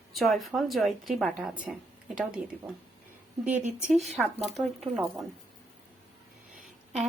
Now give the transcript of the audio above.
জয়ফল জয়িত্রী বাটা আছে, এটাও দিয়ে দিব। দিয়ে দিচ্ছি স্বাদ মতো একটু লবণ।